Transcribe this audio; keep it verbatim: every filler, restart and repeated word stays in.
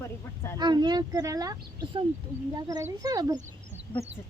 आणि अकराला संपतो, म्हणजे अकराला शाळा भरते. बच्च.